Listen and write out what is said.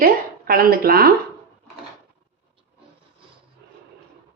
கலந்துக்கலாம்.